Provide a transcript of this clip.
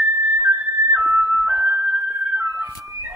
(no speech)